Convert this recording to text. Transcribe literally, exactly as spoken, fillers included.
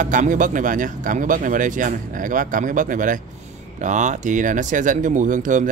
Cắm cái bấc này vào nhá, cắm cái bấc này vào đây cho em này. Đấy, các bác cắm cái bấc này vào đây. Đó thì là nó sẽ dẫn cái mùi hương thơm ra.